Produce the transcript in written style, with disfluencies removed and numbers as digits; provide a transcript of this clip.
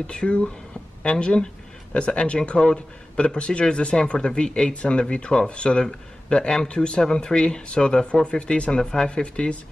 Engine, that's the engine code, but the procedure is the same for the V8s and the V12. So the M273, so the 450s and the 550s.